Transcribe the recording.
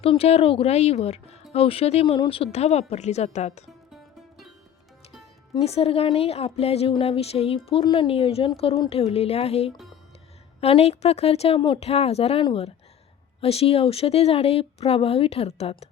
तुमच्या रोगराईवर औषधे म्हणून सुद्धा वापरली जातात. निसर्गाने आपल्या जीवनाविषयी पूर्ण नियोजन करून ठेवलेले आहे. अनेक प्रकारच्या मोठ्या आजारांवर अशी औषधे झाडे प्रभावी ठरतात.